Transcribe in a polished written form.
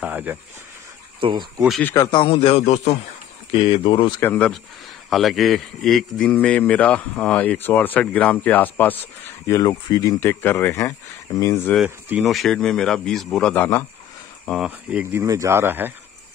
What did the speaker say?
आ जाए। तो कोशिश करता हूँ दोस्तों कि 2 रोज़ के अंदर, हालांकि एक दिन में मेरा 168 ग्राम के आसपास ये लोग फीड इनटेक कर रहे हैं। मीन्स तीनों शेड में मेरा 20 बोरा दाना एक दिन में जा रहा है।